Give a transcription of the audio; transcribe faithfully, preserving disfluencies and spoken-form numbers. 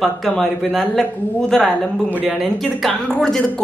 പക്ക മാറിപ്പോയി. നല്ല കൂതറ അലമ്പ് മുടിയാണ്. എനിക്കിത് കൺട്രോൾ ചെയ്ത്.